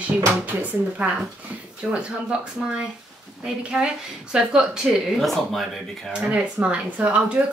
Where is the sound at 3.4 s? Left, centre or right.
Centre.